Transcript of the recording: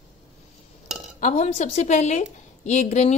अब हम सबसे पहले ये